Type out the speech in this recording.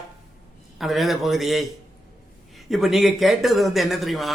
அந்த வேத பகுதியை? இப்ப நீங்க கேட்டது வந்து என்ன தெரியுமா?